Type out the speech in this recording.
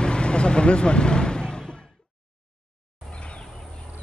اساں بلویسوں۔